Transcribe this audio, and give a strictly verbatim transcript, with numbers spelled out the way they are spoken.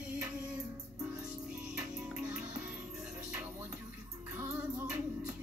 Must be nice. Someone you can come home to.